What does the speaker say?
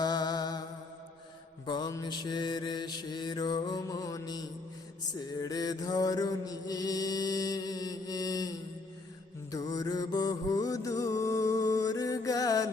বংশের শিরোমণি ছেড়ে ধরণী, দূর বহু দূর গেল।